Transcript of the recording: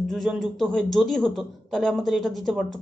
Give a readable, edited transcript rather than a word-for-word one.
দুজন যুক্ত হয়ে যদি হতো তাহলে আমাদের এটা দিতে পারতো।